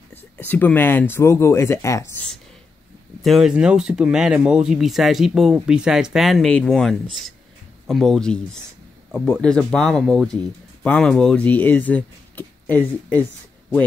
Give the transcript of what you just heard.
Superman's logo is an S. There is no Superman emoji besides fan-made ones. Emojis. There's a bomb emoji. Bomb emoji is.